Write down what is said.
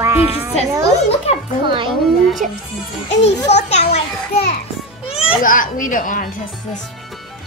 He says, "Oh, look at kind." And he falls down like this. We don't want to test this.